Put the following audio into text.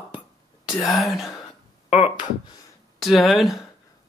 Up, down, up, down.